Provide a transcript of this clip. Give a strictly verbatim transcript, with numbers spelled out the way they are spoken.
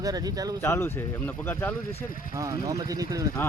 પગાર હજી ચાલુ છે? ચાલુ છે, એમનો પગાર ચાલુ જ છે ને. હા, નોમ હજી નીકળ્યું નથી. હા.